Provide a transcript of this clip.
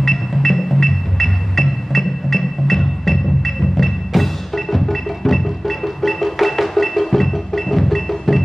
(no speech)